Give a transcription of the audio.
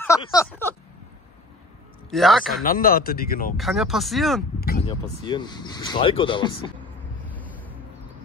Ja, auseinander hatte die genommen. Kann ja passieren. Kann ja passieren. Streik oder was?